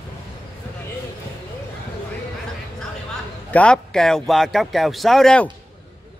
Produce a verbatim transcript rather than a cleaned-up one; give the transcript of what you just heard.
Cáp kèo và cáp kèo sáu đều.